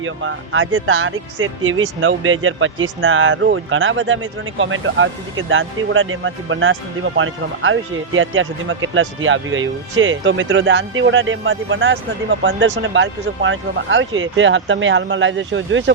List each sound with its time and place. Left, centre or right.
0.0 s speech: right